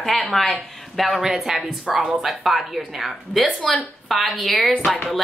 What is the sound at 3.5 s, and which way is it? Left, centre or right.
Speech, left.